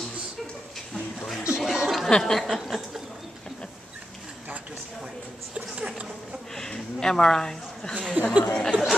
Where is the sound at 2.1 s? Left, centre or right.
Centre.